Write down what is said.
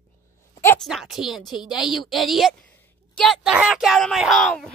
It's not TNT Day, you idiot! Get the heck out of my home!